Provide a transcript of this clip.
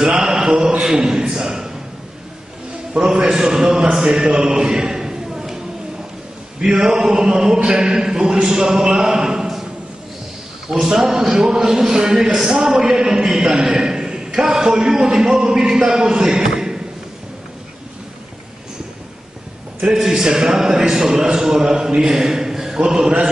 Zdravko Šunjica, profesor dogmatske teologije. Bio je okultno mučen, tukli su ga po glavi. U ostatku života slušao je njega samo jedno pitanje: kako ljudi mogu biti tako zli? Treći se frater iz tog razgovora nije, kod tog razgovora.